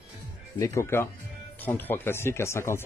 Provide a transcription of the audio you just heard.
Les Coca 33 classiques à 50